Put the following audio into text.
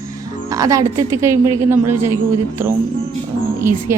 അത് അടുത്തെത്തി കഴിയുമ്പോഴേക്കും നമ്മൾ വിചാരിക്കും ഇത് ഇത്രയും ഈസി.